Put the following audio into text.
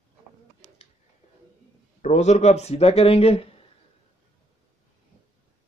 Trouser को आप सीधा करेंगे।